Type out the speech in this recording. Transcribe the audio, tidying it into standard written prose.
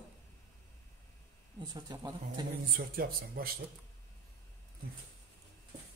Insert yapmadım. Ama insert yapsan başlat.